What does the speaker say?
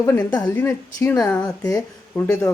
ಸೇವನೆಯಿಂದ ಹಲ್ಲಿನ ಕ್ಷೀಣತೆ ಕುಂಠಿತ.